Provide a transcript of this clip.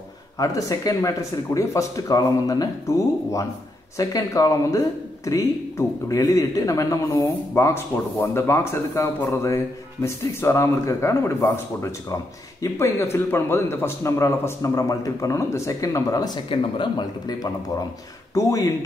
அடுத்து second matrix இருக்கக்கூடிய first column வந்து என்ன? 2 1. செகண்ட் காலம் வந்து 3 2. இப்படி எழுதிட்டு நம்ம என்ன பண்ணுவோம்? பாக்ஸ் போட்டுக்குவோம். அந்த பாக்ஸ் எதுக்காக போடுறது? மிஸ்டேக்ஸ் வராமல் இருக்கிறதுக்காக நம்ம இப்படி பாக்ஸ் போட்டு வச்சுக்கிறோம். இப்போ இங்கே ஃபில் பண்ணும்போது இந்த ஃபர்ஸ்ட் நம்பரால் ஃபர்ஸ்ட் நம்பரை மல்டிப்ளை பண்ணணும், இந்த செகண்ட் நம்பரால் செகண்ட் நம்பரை மல்டிப்ளை பண்ண போகிறோம். 2 இன்ட்டு